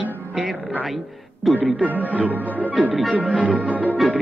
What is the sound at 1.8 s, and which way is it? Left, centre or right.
Speech, right.